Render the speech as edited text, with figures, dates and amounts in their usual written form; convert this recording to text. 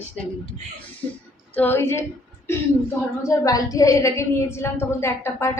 না কিন্তু। তো ওই যে ঘর মোছার বালতি এর আগে নিয়েছিলাম, তখন তো একটা পার্ট।